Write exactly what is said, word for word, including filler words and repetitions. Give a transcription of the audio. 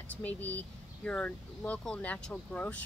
Maybe your local natural grocery.